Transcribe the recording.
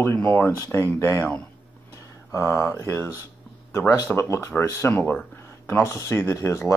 More and staying down. The rest of it looks very similar. You can also see that his